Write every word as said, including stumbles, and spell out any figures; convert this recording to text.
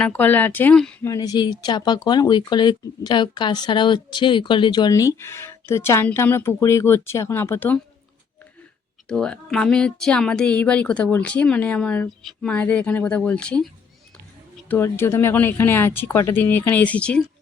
Call আছে, মানে সেই চাপা কল, ওই কলে যা কাজ সারা হচ্ছে, ওই কলে জল নেই। তো চানটা আমরা পুকুরেই করছি এখন আপাতত। তো আমি হচ্ছে আমাদের এই বাড়ির কথা বলছি, মানে আমার মায়েদের এখানে কথা বলছি। তো যেহেতু আমি এখন এখানে আছি, কটা দিন এখানে এসেছি।